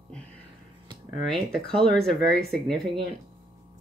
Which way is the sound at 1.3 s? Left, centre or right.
Centre.